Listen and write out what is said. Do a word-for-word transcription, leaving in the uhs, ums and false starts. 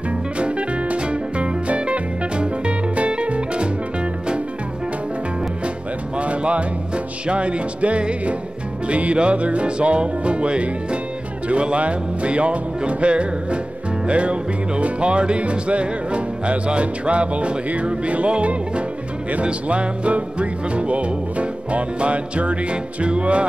Let my light shine each day, lead others on the way to a land beyond compare. There'll be no partings there as I travel here below in this land of grief and woe, on my journey to a